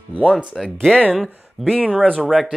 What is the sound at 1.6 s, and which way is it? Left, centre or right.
Speech, centre.